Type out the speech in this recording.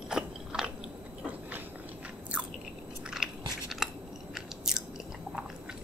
(no speech)